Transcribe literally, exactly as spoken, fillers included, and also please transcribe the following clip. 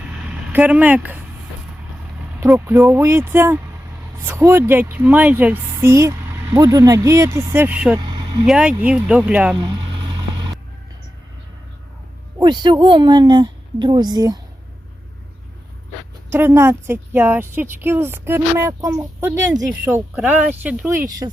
Кермек прокльовується, сходять майже всі. Буду надіятися, що я їх догляну. Усього у мене, друзі, тринадцять ящичків з кермеком. Один зійшов краще, другий ще.